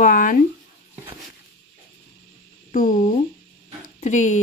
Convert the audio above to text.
1 2 3।